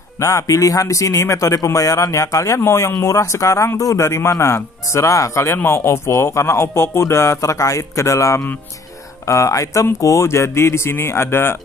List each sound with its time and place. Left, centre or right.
0.2 s a man's voice: left